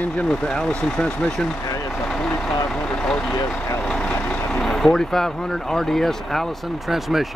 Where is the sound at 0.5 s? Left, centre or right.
Centre.